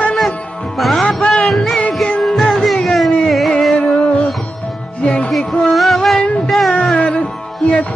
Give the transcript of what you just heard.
పాపాన్ని కింద దిగనేరు, ఎంకి కోవంటారు.